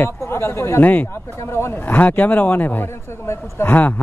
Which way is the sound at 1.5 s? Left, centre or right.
Left.